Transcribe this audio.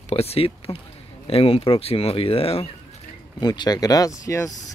Despuesito, en un próximo video. Muchas gracias.